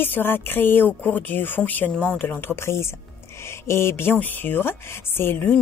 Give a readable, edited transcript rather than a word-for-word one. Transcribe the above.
Sera créée au cours du fonctionnement de l'entreprise. Et bien sûr, c'est l'une